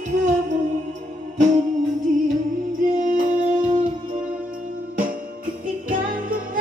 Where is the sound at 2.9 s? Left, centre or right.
Right.